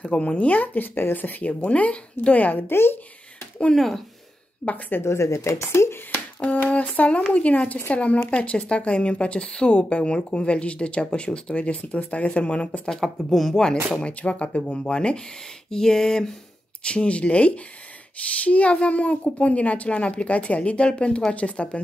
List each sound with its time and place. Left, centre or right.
0.0 s speech: left
0.5 s speech: left
1.6 s speech: left
2.7 s speech: left
3.7 s a sound: centre
4.6 s speech: left
4.9 s speech: left
6.1 s finger snapping: left
7.0 s speech: left
13.0 s speech: centre
14.0 s speech: left
15.7 s a sound: centre
16.8 s speech: left